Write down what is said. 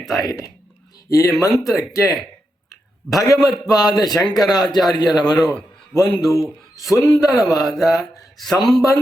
ಇದೆ. ಈ ಮಂತ್ರಕ್ಕೆ ಭಗವತ್ಪಾದ ಶಂಕರಾಚಾರ್ಯರವರು ಒಂದು ಸುಂದರವಾದ ಸಂಬಂಧ.